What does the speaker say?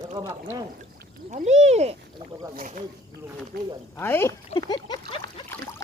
Ali. Ano pa mag-message? Lumuto yan. Ay.